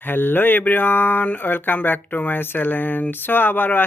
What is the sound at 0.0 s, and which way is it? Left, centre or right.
Speech, left.